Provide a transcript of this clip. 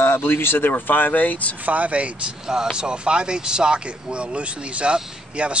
I believe you said they were 5/8? 5/8. So a 5/8 socket will loosen these up. You have a